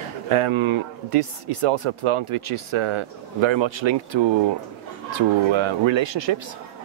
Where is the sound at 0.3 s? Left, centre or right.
Right.